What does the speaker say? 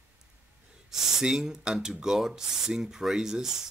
Sing unto God, sing praises.